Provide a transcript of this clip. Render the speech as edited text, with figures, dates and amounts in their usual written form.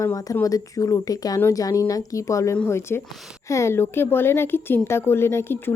আমার মাথার মধ্যে চুল ওঠে, কেন জানি না কি প্রবলেম হয়েছে। হ্যাঁ, লোকে বলে নাকি চিন্তা করলে নাকি চুল।